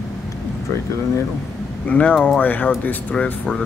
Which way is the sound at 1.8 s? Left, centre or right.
Centre.